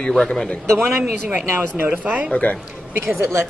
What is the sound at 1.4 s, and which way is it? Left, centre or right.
Speech, right.